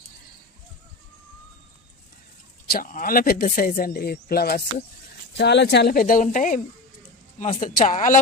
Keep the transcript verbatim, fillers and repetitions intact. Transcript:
చాలా పెద్ద సైజ్ అండి ఫ్లవర్స్, చాలా చాలా పెద్దగా ఉంటాయి, మస్తు చాలా.